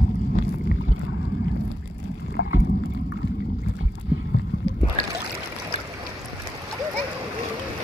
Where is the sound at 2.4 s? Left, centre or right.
Left.